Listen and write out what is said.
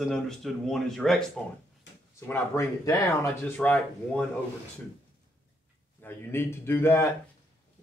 And understood 1 is your exponent. So when I bring it down, I just write 1 over 2. Now you need to do that.